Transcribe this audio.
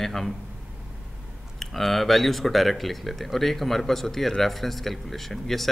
हम वैल्यूज़ को डायरेक्ट लिख लेते हैं, और एक हमारे पास होती है रेफरेंस कैलकुलेशन। ये।